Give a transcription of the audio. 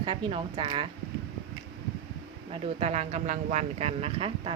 คะพี่น้องจ๋า มาดูตารางกำลังวันกันนะคะตา